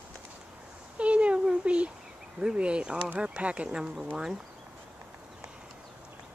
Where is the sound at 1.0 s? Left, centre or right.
Right.